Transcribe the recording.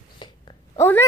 Oh, there.